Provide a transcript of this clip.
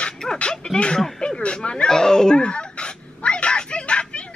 Bro, take the dang on fingers, my nigga. Oh. Why you gotta take my fingers?